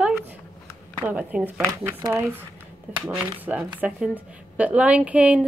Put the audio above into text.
Oh, my thing's broken side. Never mind, so that a second. But Lion King,